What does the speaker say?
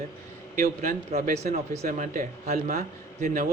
એ ઉપરાંત probation officer માટે હાલમાં જે નવો